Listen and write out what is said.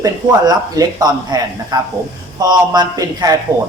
เป็นขั้วรับอิเล็กตรอนแทนนะครับผมพอมันเป็นแคโทด